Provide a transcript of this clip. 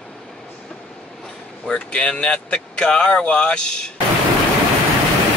Working at the car wash.